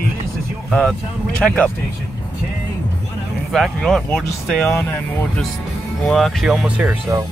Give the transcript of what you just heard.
checkup. In fact, you know what? We'll just stay on and we're actually almost here, so.